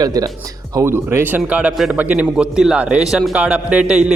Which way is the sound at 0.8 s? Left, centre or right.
Right.